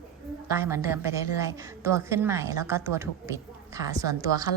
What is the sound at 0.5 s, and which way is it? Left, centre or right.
A woman's voice, centre.